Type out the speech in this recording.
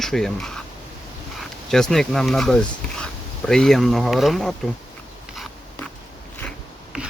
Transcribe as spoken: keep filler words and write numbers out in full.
Часник нам надасть приємного аромату.